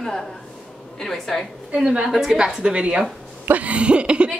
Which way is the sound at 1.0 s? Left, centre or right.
Centre.